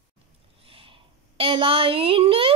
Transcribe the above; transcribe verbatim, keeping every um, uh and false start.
Elle a une.